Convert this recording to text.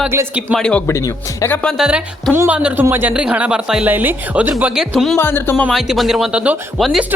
ಇವಾಗಲೇ ಸ್ಕಿಪ್ ಮಾಡಿ ಹೋಗ್ಬಿಡಿ ನೀವು. ಯಾಕಪ್ಪ ಅಂತಂದರೆ ತುಂಬ ಅಂದ್ರೆ ತುಂಬ ಜನರಿಗೆ ಹಣ ಬರ್ತಾ ಇಲ್ಲ ಇಲ್ಲಿ. ಅದ್ರ ಬಗ್ಗೆ ತುಂಬ ಅಂದ್ರೆ ತುಂಬ ಮಾಹಿತಿ ಬಂದಿರುವಂಥದ್ದು. ಒಂದಿಷ್ಟು.